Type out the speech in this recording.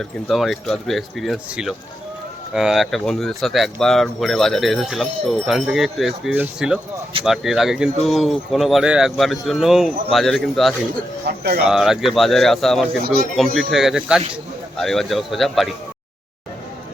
কিন্তু আমার একটু আধটু এক্সপিরিয়েন্স ছিল। একটা বন্ধুদের সাথে একবার ভোরে বাজারে এসেছিলাম, তো ওখান থেকে একটু এক্সপিরিয়েন্স ছিল। বাট এর আগে কিন্তু কোনোবারে একবারের জন্য বাজারে কিন্তু আসিনি। আর আজকে বাজারে আসা আমার কিন্তু কমপ্লিট হয়ে গেছে কাজ। আর এবার যাবো সোজা বাড়ি।